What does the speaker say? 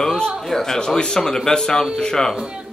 And it's always some of the best sound at the show.